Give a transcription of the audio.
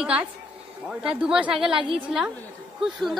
গাছ এটা 2 মাস আগে লাগিয়েছিলাম, খুব সুন্দর।